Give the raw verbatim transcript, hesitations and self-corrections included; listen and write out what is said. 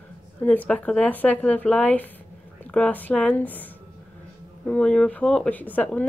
And there's back of there, Circle of Life, the Grasslands, the Morning Report, which is that one.